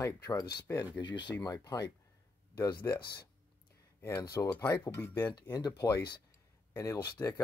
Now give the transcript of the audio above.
Pipe try to spin, because you see my pipe does this. And so the pipe will be bent into place and it'll stick.